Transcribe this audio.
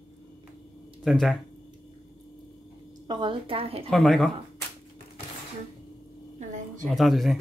正唔正？我覺得加其他。開埋呢個。嗯，我揸住先。